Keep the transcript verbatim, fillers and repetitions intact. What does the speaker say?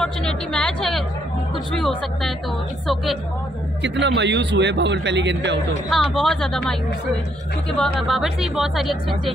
Unfortunately match है, कुछ भी हो सकता है, तो it's okay. कितना मायूस हुए बाबर पहली गेंद पे आउट हो? हाँ, बहुत ज़्यादा मायूस हुए क्योंकि बाबर से ही बहुत सारी एक्सपेक्टेशन।